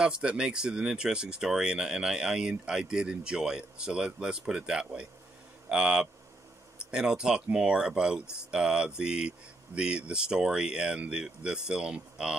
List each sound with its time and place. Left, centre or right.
0.0 s speech: centre